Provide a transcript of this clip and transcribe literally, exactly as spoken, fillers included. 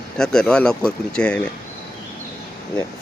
ถ้าเกิดว่าเรากดกุญแจเนี่ย เนี่ย